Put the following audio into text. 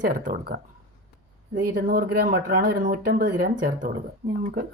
ചേർത്ത് കൊടുക്കാം. ഇത് 200 ഗ്രാം ബട്ടറാണ്, ഒരു 150 ഗ്രാം ചേർത്ത് കൊടുക്കുക. ഇനി നമുക്ക്